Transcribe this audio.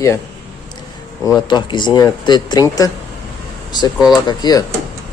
Uma torquezinha T30. Você coloca aqui, ó.